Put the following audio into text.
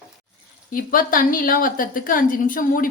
இப்போ தண்ணிலாம் வத்தத்துக்கு 5 நிமிஷம் மூடி.